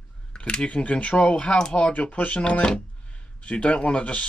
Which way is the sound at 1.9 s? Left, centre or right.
Left.